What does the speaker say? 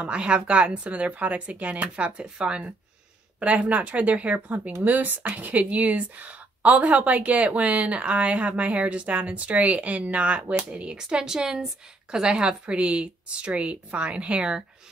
I have gotten some of their products again in FabFitFun, but I have not tried their hair plumping mousse. I could use all the help I get when I have my hair just down and straight and not with any extensions, because I have pretty straight, fine hair.